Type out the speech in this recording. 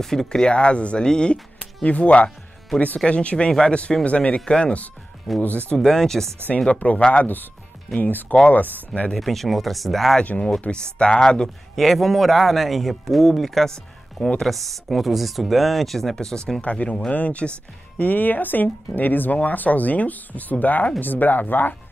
Filho criar asas ali e voar. Por isso que a gente vê em vários filmes americanos os estudantes sendo aprovados em escolas, né, de repente em outra cidade, num outro estado, e aí vão morar, né, em repúblicas com outros estudantes, né, pessoas que nunca viram antes, e é assim, eles vão lá sozinhos estudar, desbravar.